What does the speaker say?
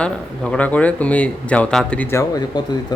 ঝগড়া করে তুমি যাও, তাড়াতাড়ি যাও। ওই যে কত দিতে।